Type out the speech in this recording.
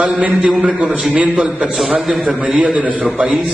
Un reconocimiento al personal de enfermería de nuestro país.